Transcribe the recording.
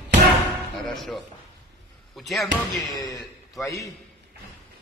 Хорошо. У тебя ноги твои?